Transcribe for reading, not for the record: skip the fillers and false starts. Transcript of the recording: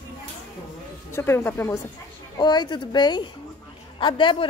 Deixa eu perguntar pra moça. Oi, tudo bem? A Débora.